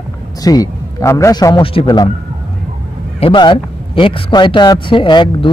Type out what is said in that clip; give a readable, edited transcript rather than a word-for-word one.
3, আমরা সমষ্টি পেলাম। এবার এক্স কয়টা আছে? 1, 2।